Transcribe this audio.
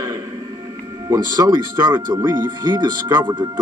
When Sully started to leave, he discovered a